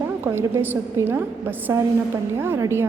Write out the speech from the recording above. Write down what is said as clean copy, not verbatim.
ಕೊಯ್ರಬೆ ಸೊಪ್ಪಿನ ಬಸ್ಸಾರಿನ ಪಲ್ಯ ರೆಡಿ.